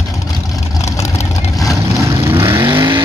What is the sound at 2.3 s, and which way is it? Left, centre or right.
Vehicle, right.